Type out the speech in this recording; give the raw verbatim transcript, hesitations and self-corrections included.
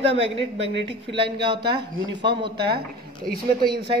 The magnet magnetic field line क्या होता है, यूनिफॉर्म होता है। तो इसमें तो इनसाइड।